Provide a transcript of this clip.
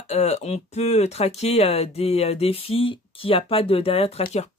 On peut traquer des défis qui n'y a pas de derrière tracker.